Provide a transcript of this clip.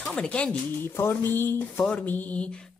How many candy for me, for me?